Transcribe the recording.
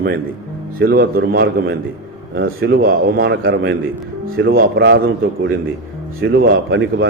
సిలువ దుర్మార్గమైంది, సిలువ అవమానకరమైంది, సిలువ అపరాధంతో కూడింది, సిలువ పనికి.